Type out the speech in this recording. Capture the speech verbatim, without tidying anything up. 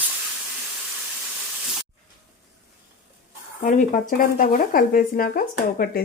మనం ఈ పచ్చడి అంతా కూడా కలిపేసినాక స్టవ్ కట్టేసి.